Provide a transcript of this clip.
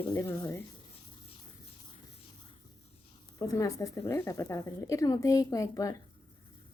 করলে ভালো হবে। প্রথমে আস্তে আস্তে করে, তারপরে তাড়াতাড়ি করে। এটার মধ্যেই কয়েকবার।